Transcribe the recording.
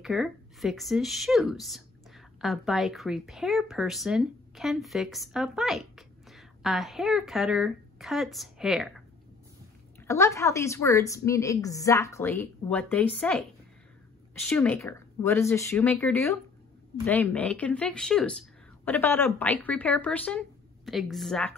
Fixes shoes. A bike repair person can fix a bike. A hair cutter cuts hair. I love how these words mean exactly what they say. Shoemaker. What does a shoemaker do? They make and fix shoes. What about a bike repair person? Exactly.